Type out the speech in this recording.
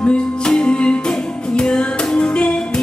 夢中で呼んで。